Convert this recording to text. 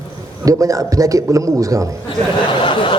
Dia banyak penyakit lembu sekarang ni.